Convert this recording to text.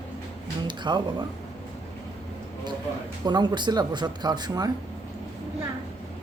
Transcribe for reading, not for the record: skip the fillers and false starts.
খাও বাবা। প্রণাম করছিল প্রসাদ খাওয়ার সময়? না।